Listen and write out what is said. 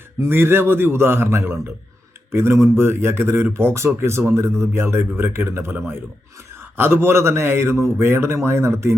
നിരവധി ഉദാഹരണങ്ങളുണ്ട്. ഇതിനു മുൻപ് ഇയാൾക്കെതിരെ ഒരു പോക്സോ കേസ് വന്നിരുന്നതും ഇയാളുടെ വിവരക്കേടിന്റെ ഫലമായിരുന്നു. അതുപോലെ തന്നെയായിരുന്നു വേടനുമായി നടത്തിയ.